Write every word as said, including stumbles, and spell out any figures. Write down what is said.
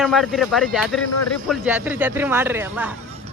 ಏನ್ ಮಾಡ್ತೀರಿ? ಬರೀ ಜಾತ್ರೆ ನೋಡ್ರಿ, ಫುಲ್ ಜಾತ್ರೆ ಜಾತ್ರೆ ಮಾಡ್ರಿ ಎಲ್ಲ.